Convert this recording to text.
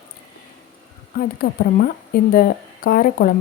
அதுக்கப்புறமா இந்த காரக்குழம்பு.